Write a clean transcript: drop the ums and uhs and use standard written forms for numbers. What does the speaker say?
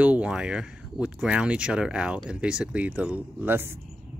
Wire would ground each other out, and basically the left